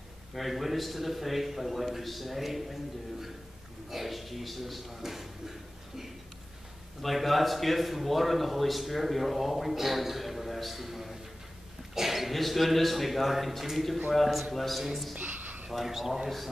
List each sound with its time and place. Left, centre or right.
0.3 s a man's voice: centre
7.0 s a man's voice: centre
15.1 s a sound: right
15.7 s a man's voice: centre